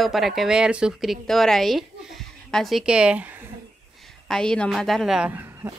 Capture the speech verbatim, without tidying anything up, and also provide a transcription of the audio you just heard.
Para que vea el suscriptor ahí. Así que ahí nomás dar la,